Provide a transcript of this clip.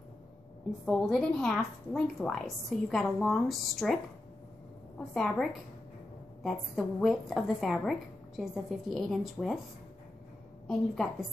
and fold it in half lengthwise. So you've got a long strip of fabric. That's the width of the fabric, which is a 58-inch width. And you've got the